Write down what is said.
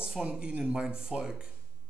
Von ihnen, mein Volk.